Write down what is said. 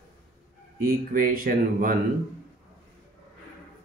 Equation 1.